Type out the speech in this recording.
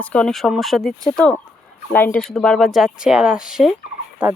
আজকে অনেক সমস্যা দিচ্ছে তো, লাইনটা শুধু বারবার যাচ্ছে আর আসছে। তার।